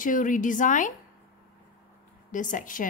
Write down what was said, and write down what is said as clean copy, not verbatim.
To redesign the section.